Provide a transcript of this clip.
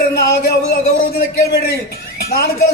ಗೌರವದಿಂದ ಕೇಳಬೇಡ್ರಿ. ನಾನು.